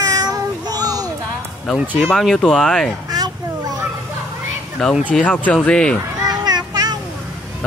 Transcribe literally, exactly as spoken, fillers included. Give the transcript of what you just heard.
Đồng chí bao nhiêu tuổi? Hai tuổi. Đồng chí học trường gì?